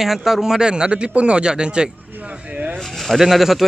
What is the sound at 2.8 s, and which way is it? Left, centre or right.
Speech, centre.